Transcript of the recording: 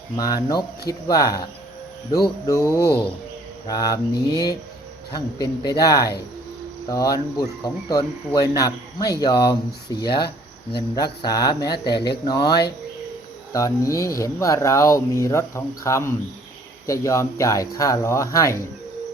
มานพคิดว่า ดุดู พราหมณ์นี้ช่างเป็นไปได้ ตอนบุตรของตนป่วยหนักไม่ยอมเสียเงินรักษาแม้แต่เล็กน้อย ตอนนี้เห็นว่าเรามีรถทองคำจะยอมจ่ายค่าล้อให้